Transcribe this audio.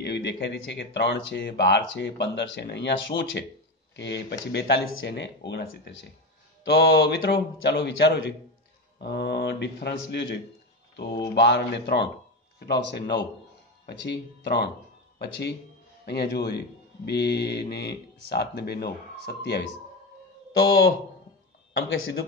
એવી દેખાઈ રહી છે કે 3 છે, 12 છે, 15 છે અને અહીંયા શું છે કે પછી 42 છે ને 69 છે. તો મિત્રો ચાલો વિચારો છે, ડિફરન્સ લ્યો છે તો 12 અને 3 કેટલો આવશે? 9, પછી 3, પછી અહીંયા જુઓ છે 2 ને 7 ને 2 9, 27. તો આમ કંઈ સીધું.